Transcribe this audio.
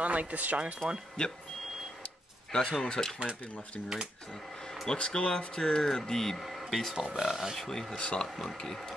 On like the strongest one? Yep. That's almost like clamping left and right. So let's go after the baseball bat, actually, the sock monkey.